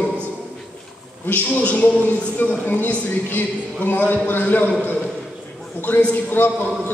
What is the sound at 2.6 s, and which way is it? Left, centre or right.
Speech, left.